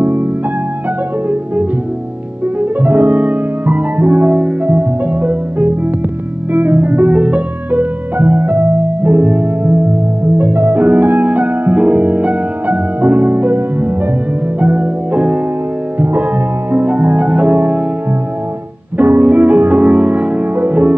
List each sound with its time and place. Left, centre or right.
0.0 s music: right
2.6 s music: right
14.6 s music: right
16.0 s music: right
18.9 s music: right